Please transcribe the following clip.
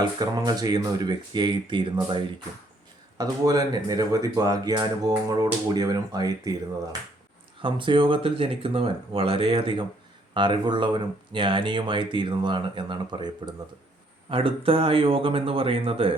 സൽക്കർമ്മങ്ങൾ ചെയ്യുന്ന ഒരു വ്യക്തിയായി തീരുന്നതായിരിക്കും. അതുപോലെ തന്നെ നിരവധി ഭാഗ്യാനുഭവങ്ങളോട് കൂടിയവനും ആയിത്തീരുന്നതാണ്. ഹംസയോഗത്തിൽ ജനിക്കുന്നവൻ വളരെയധികം അറിവുള്ളവനും ജ്ഞാനിയുമായി തീരുന്നതാണ് എന്നാണ് പറയപ്പെടുന്നത്. അടുത്ത യോഗം എന്ന് പറയുന്നത്